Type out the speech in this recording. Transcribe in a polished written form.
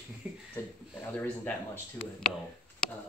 Now there isn't that much to it. No.